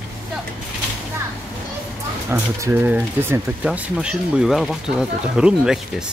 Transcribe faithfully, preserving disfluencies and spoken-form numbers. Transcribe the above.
Aan het uh, desinfectatiemachine moet je wel wachten tot het groen licht is.